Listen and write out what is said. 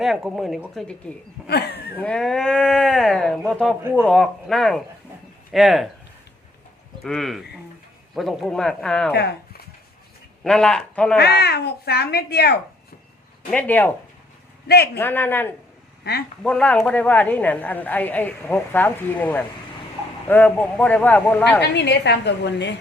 รงกว่ามื้อนี่บ่คือตะกี้แหมบ่ต้องพูดหรอกนางเออบ่ต้องพูดมากอ้าว ค่ะ นั่นละเท่านั้นละ 563เม็ดเดียว เม็ดเดียว เลขนี่ นั่นนั่นนั่น ฮะ บนล่างบ่ได้ว่าดินั่นอันไอ้6341นั่นเออบ่ได้ว่าบนล่าง อันนี้เนี่ยสามตัวบนนี่